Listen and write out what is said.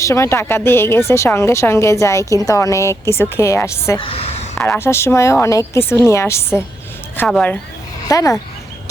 সময় টাকা দিয়ে গেছে, সঙ্গে সঙ্গে যায় কিন্তু অনেক কিছু খেয়ে আসছে, আর আসার সময়ও অনেক কিছু নিয়ে আসছে খাবার, তাই না?